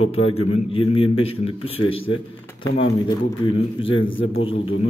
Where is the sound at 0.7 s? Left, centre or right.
Left.